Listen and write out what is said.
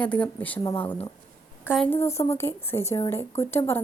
അധികം വിഷമമാകുന്നു. കഴിഞ്ഞ ദിവസമൊക്കെ സിജോയുടെ കുറ്റം പറഞ്ഞ.